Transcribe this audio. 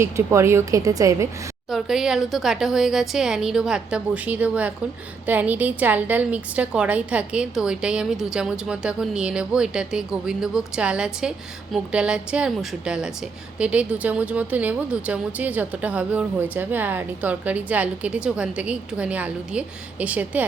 একটু পরেই ও খেতে চাইবে। তরকারির আলু তো কাটা হয়ে গেছে, অ্যানিরও ভাতটা বসিয়ে দেবো এখন। তো অ্যানির এই চাল ডাল মিক্সটা করাই থাকে, তো এটাই আমি 2 চামচ মতো এখন নিয়ে নেবো। এটাতে গোবিন্দভোগ চাল আছে, মুগ ডাল আছে আর মুসুর ডাল আছে। তো এটাই 2 চামচ মতো নেবো, 2 চামচে যতটা হবে ওর হয়ে যাবে। আর এই তরকারি যে আলু কেটেছে ওখান থেকে একটুখানি আলু দিয়ে এর সাথে।